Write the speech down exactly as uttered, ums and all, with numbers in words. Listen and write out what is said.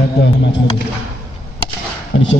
मॅचमध्ये आणि.